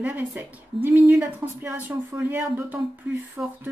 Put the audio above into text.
L'air est sec. Diminue la transpiration foliaire d'autant plus fortement.